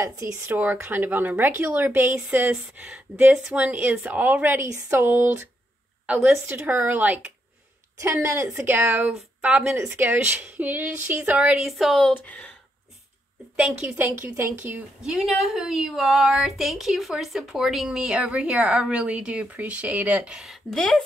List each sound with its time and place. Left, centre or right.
0.0 s speech: right
0.6 s speech: right
2.7 s speech: right
4.6 s speech: right
6.4 s speech: right
8.0 s speech: right
8.5 s speech: right
11.5 s speech: centre
12.1 s speech: left
13.6 s speech: centre
13.9 s speech: right
15.0 s speech: centre
20.7 s speech: centre